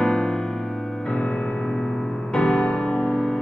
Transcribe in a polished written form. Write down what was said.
(no speech)